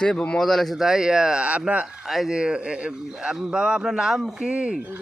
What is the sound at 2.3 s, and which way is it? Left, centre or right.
A man's voice, centre.